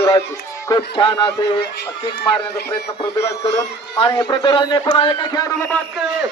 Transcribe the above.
पृथ्वीराज खूप छान असे किक मारण्याचा प्रयत्न पृथ्वीराज कडून आणि पृथ्वीराजने पुन्हा एका खेळाडूला बाद केले.